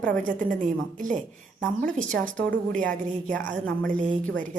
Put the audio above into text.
പ്രപഞ്ചത്തിന്റെ നിയമം ഇല്ലേ? നമ്മൾ വിശ്വാസത്തോടു കൂടി ആഗ്രഹിക്കുക, അത് നമ്മളിലേക്ക് വരിക.